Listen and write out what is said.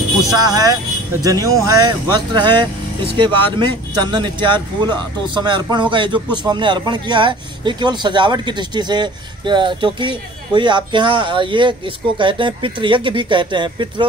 कुशा है, जनेऊ है, वस्त्र है, इसके बाद में चंदन इत्यादि फूल तो उस समय अर्पण होगा। ये जो पुष्प हमने अर्पण किया है ये केवल सजावट की दृष्टि से, क्योंकि कोई आपके यहाँ ये इसको कहते हैं पितृयज्ञ भी कहते हैं। पितृ